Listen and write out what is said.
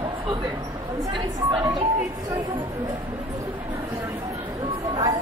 そうだよ。